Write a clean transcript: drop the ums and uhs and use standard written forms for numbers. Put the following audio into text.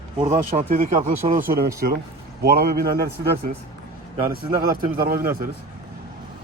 Buradan şantiyedeki arkadaşlara da söylemek istiyorum. Bu arabaya binenler sizlersiniz. Yani siz ne kadar temiz araba binerseniz.